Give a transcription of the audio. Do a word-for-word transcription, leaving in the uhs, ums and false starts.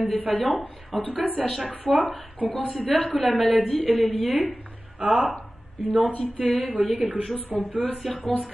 Défaillant. En tout cas, c'est à chaque fois qu'on considère que la maladie, elle est liée à une entité, vous voyez, quelque chose qu'on peut circonscrire.